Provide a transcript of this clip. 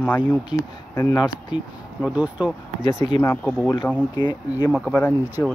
हुमायूं की नर्स थी। और दोस्तों जैसे कि मैं आपको बोल रहा हूँ कि ये मकबरा नीचे।